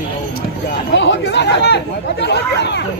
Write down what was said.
हो गया।